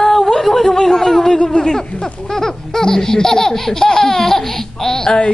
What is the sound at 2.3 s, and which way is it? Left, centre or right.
Laughter, centre.